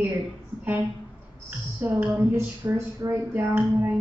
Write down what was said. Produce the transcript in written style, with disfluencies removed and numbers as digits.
Weird, okay? So let me just first write down what I